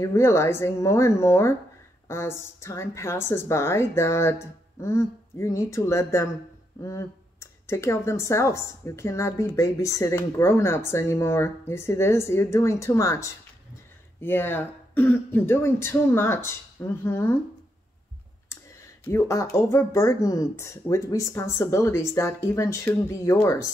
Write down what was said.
You're realizing more and more as time passes by that you need to let them take care of themselves. You cannot be babysitting grown-ups anymore. You see this? You're doing too much. Yeah, doing too much. You are overburdened with responsibilities that even shouldn't be yours.